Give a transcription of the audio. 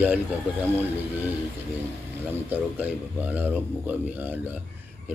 Dzalika qasamul lidzi hijrin. Alam tara kaifa fa'ala rabbuka bi'ad.